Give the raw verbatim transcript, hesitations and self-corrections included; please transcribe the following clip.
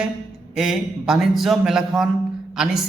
এই বাণিজ্য মেলাখন আনিছে।